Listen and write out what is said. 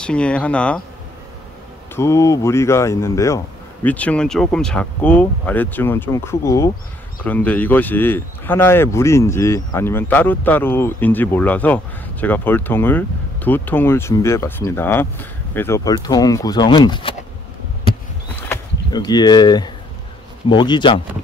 층에 하나, 두 무리가 있는데요. 위층은 조금 작고 아래층은 좀 크고, 그런데 이것이 하나의 무리인지 아니면 따로따로인지 몰라서 제가 벌통을 두 통을 준비해 봤습니다. 그래서 벌통 구성은 여기에 먹이장,